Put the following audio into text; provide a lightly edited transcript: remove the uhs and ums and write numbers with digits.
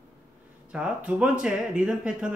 자, 두 번째 리듬 패턴을.